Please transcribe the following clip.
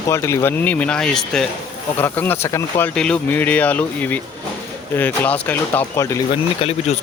క్వాలిటీలు ఇవన్నీ మినహాయిస్తే ఒక రకంగా సెకండ్ క్వాలిటీలు, మీడియాలు, ఇవి క్లాస్ కాయలు, టాప్ క్వాలిటీలు ఇవన్నీ కలిపి.